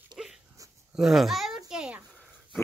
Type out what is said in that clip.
하나. 해볼게요.